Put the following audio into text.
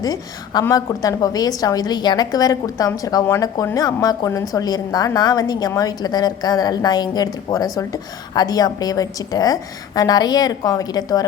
அம்மாவுக்கு கொடுத்து அனுப்ப வேஸ்ட் ஆகும். இதில் எனக்கு வேறு கொடுத்து அனுப்பிச்சிருக்கா, உனக்கு ஒன்று அம்மாவுக்கு ஒன்றுன்னு சொல்லியிருந்தான். நான் வந்து இங்கே அம்மா வீட்டில் தானே இருக்கேன், அதனால் நான் எங்கே எடுத்துகிட்டு போகிறேன்னு சொல்லிட்டு அதையும் அப்படியே வச்சுட்டேன். நிறைய இருக்கும் அவகிட்ட.